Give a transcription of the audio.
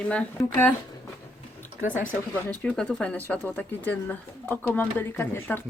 Piłkę. Krystian chciał chyba wziąć piłkę, tu fajne światło, takie dzienne. Oko mam delikatnie.